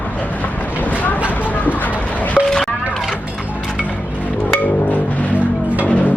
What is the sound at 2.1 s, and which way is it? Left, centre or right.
Music, left.